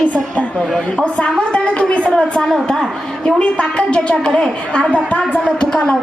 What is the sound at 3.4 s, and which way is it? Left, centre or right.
A woman's voice, left.